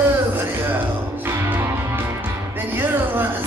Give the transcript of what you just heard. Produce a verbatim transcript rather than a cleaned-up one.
Nobody else. Then you wanna.